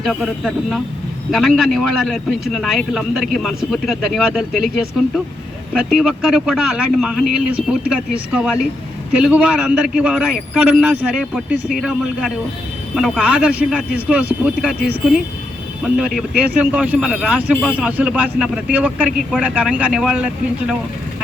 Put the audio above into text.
ఒకరి తరఫున ఘనంగా నివాళులు అర్పించిన నాయకులందరికీ మనస్ఫూర్తిగా ధన్యవాదాలు తెలియజేసుకుంటూ, ప్రతి ఒక్కరూ కూడా అలాంటి మహనీయుల్ని స్ఫూర్తిగా తీసుకోవాలి. తెలుగువారందరికీ కూడా ఎక్కడున్నా సరే పొట్టి శ్రీరాములు గారు మనం ఒక ఆదర్శంగా స్ఫూర్తిగా తీసుకుని మన మరి దేశం కోసం, మన రాష్ట్రం కోసం అసలు బాసిన ప్రతి ఒక్కరికి కూడా ఘనంగా నివాళులు అర్పించడం.